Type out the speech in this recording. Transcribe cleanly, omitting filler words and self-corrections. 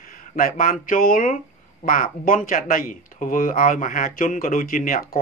ដែលបានចូលបាទបុណ្យចេតិយ ធ្វើឲ្យមហាជនក៏ដូចជាអ្នក។